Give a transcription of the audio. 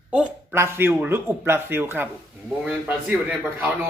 อุปลาซิวหรืออุปลาซิวครับ บ่แม่นปลาซิวเนี่ยปลาขาวน้